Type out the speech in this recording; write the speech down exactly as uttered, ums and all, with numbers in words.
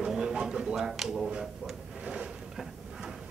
Only want the black below that foot. Okay.